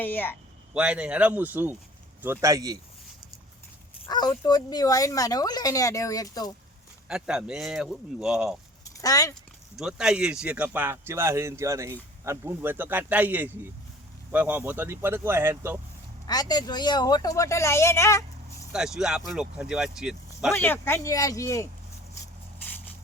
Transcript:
યાર. કોઈ નહીં, હેડો હું શું જોતા આવીએ. આવું તો જ બી હોય ને, મને હું લઈને હેડ્યો એક તો. આ તમે હું બીવો? તાન. જોતા આવીએ છીએ કપા ચેવા હે ને ચેવા નહીં, અને ભૂંડ હોય તો કાઢતા આવીએ છીએ. કોઈ હોમો તો નહીં પડે કોઈ હેન તો. આ તે જોઈએ, હોટો બોટો લાવીએ ને. કશું આપણે લોખંડ જેવા જ છીએ. હું લેખન જેવા છીએ.